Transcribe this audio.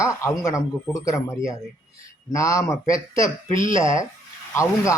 அவங்க நமக்கு கொடுக்குற மரியாதை. நாம் பெத்த பிள்ளை அவங்க.